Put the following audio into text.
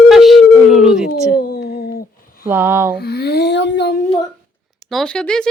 উলু উলু দিচ্ছে। ওয়াও, নমস্কার দিয়েছি।